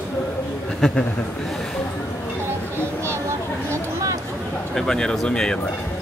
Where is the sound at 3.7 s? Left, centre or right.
Right.